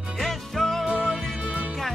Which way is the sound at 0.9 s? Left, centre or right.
Right.